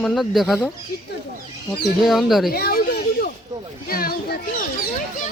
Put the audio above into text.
નથી દેખાતો, બાકી છે અંદર.